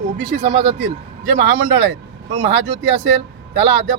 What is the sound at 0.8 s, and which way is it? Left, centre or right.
Speech, right.